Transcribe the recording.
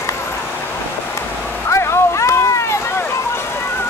Hey, old school.